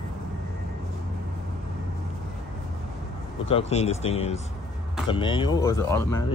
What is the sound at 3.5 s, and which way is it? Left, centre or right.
Speech, centre.